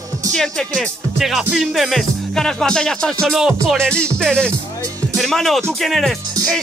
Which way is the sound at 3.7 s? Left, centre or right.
Centre.